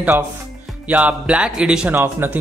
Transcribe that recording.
Of या black edition of Nothing.